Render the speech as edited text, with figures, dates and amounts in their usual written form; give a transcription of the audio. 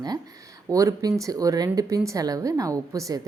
ஒரு பிஞ்ச், ஒரு 2 பிஞ்ச் அளவு நான் உப்பு சேர்த்து.